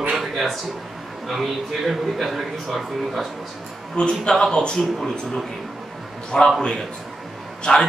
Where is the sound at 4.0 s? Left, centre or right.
Centre.